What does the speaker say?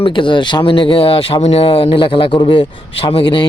স্বামী নিয়ে নীলা খেলা করবে, স্বামীকে নিয়ে।